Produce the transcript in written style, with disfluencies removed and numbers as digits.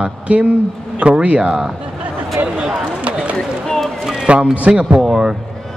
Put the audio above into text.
Kim, Korea. From Singapore,